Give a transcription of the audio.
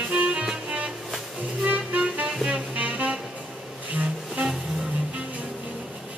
(no speech)